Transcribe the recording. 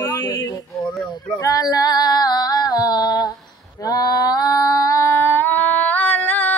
Ωραίο, μπράβο. Καλά.